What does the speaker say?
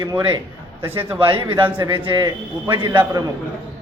मोरे, तसेच वाई विधानसभेचे उपजिल्हा प्रमुख.